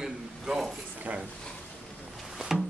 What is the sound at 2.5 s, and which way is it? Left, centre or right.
Music, centre.